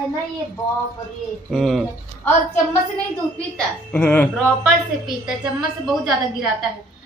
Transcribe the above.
ना ये बाप रे। और चम्मच से नहीं दूध पीता, ड्रॉपर से पीता, चम्मच से बहुत ज्यादा गिराता है।